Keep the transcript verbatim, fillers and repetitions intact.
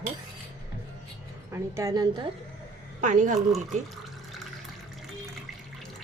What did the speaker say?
आणि त्यानंतर पाणी घालून घेते.